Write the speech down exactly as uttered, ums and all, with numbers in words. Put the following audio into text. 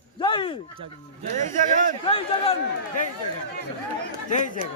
జై జై జగన్, జై జగన్, జై జగన్, జై జగన్.